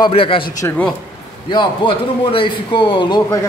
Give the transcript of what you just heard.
Abrir a caixa que chegou. E ó, pô, todo mundo aí ficou louco aí.